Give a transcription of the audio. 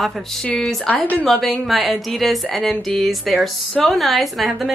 Off of shoes, I have been loving my Adidas NMDs. They are so nice and I have them